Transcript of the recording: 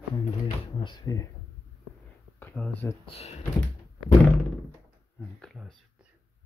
And this must be closet and closet.